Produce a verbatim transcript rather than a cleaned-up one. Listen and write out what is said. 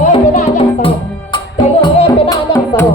ยไปหน้ายังเศร้า ใจเอ้ยไปหน้ายังเศร้า